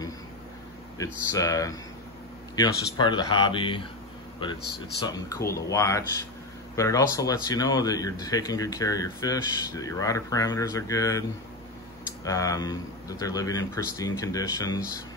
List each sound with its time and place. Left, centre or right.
0.9 s speech: centre
12.3 s speech: centre